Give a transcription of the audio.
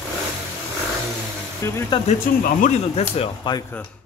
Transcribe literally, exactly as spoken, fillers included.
지금 일단 대충 마무리는 됐어요, 바이크.